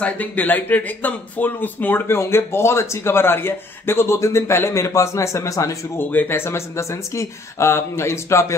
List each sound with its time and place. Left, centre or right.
0.0 s speech: left
5.9 s speech: left